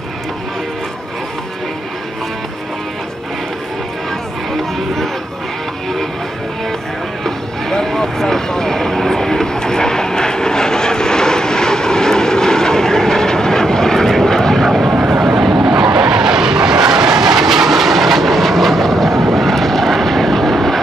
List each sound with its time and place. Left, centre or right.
4.7 s a sound: centre
7.2 s vehicle: centre
15.0 s vehicle: centre